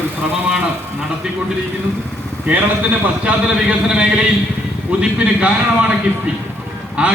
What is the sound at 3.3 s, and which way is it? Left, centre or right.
A man's voice, centre.